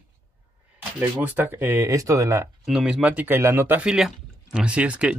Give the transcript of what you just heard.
Le gusta esto de la numismática y la notafilia. Así es que